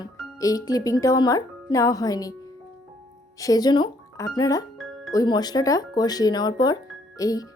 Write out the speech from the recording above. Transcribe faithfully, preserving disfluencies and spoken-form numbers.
এই ক্লিপিংটাও আমার নেওয়া হয়নি, সেজন্য আপনারা ওই মশলাটা কষিয়ে নেওয়ার পর এই।